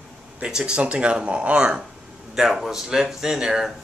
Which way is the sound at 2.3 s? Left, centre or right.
Centre.